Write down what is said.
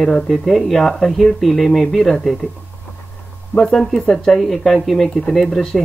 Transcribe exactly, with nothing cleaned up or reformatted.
रहते थे या अहिर टीले में भी रहते थे। बसंत की सच्चाई एकांकी में कितने दृश्य?